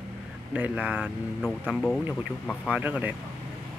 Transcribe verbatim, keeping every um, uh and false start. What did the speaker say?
Đây là nụ tam bố nha cô chú, mặt hoa rất là đẹp.